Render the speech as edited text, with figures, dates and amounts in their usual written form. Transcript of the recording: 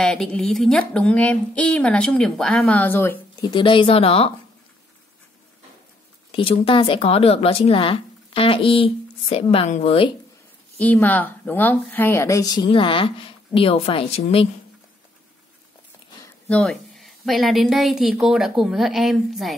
Định lý thứ nhất đúng không em? Y mà là trung điểm của AM rồi thì từ đây do đó thì chúng ta sẽ có được đó chính là AI sẽ bằng với IM đúng không? Hay ở đây chính là điều phải chứng minh. Rồi, vậy là đến đây thì cô đã cùng với các em giải.